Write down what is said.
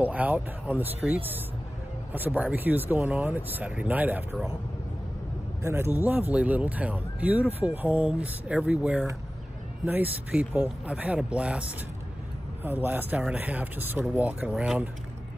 Out on the streets, lots of barbecues going on. It's Saturday night after all. And a lovely little town. Beautiful homes everywhere. Nice people. I've had a blast the last hour and a half just sort of walking around.